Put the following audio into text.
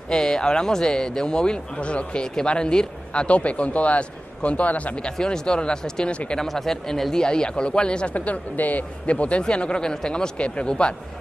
Hablamos de un móvil, pues eso, que va a rendir a tope con todas las aplicaciones y todas las gestiones que queramos hacer en el día a día, con lo cual en ese aspecto de potencia no creo que nos tengamos que preocupar.